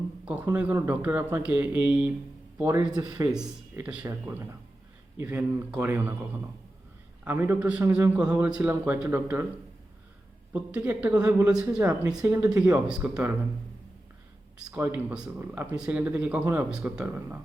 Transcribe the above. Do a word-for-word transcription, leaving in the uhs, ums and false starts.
কখনোই কোনো ডক্টর আপনাকে এই পরের যে ফেজ এটা শেয়ার করবে না, ইভেন করেও না কখনো। আমি ডক্টরের সঙ্গে যখন কথা বলেছিলাম, কয়েকটা ডক্টর প্রত্যেকে একটা কথাই বলেছে যে আপনি সেকেন্ডে থেকে অফিস করতে পারবেন। It's quite impossible. আপনি সেকেন্ডে থেকে কখনোই অফিস করতে পারবেন না।